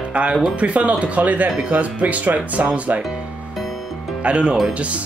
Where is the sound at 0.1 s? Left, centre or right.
Right.